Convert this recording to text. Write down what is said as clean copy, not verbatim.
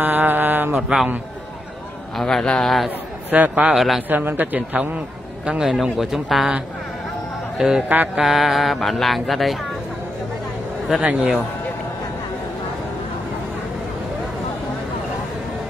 Một vòng gọi là sơ qua ở Lạng Sơn vẫn có truyền thống các người Nùng của chúng ta từ các bản làng ra đây rất là nhiều.